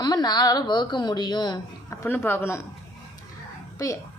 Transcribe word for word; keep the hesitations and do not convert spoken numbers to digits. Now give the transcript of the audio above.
நம்ம நாலால் வகுக்க முடியும் அப்படின்னு பார்க்கணும். இப்போ.